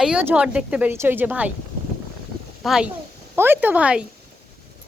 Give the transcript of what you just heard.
ভাইও ঝড় দেখতে বেরিয়েছে, ওই যে ভাই, ভাই, ওই তো ভাই।